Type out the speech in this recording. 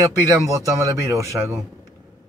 Napig nem voltam vele bíróságon.